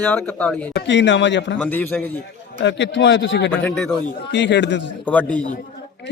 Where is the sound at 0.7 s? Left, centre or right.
Left.